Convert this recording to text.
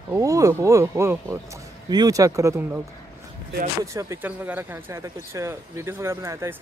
ओए होए होए होए, व्यू चेक करो तुम लोग। तो यार कुछ पिक्चर्स वगैरह खींचना आया था, कुछ वीडियोस वगैरह बनाया था। इस।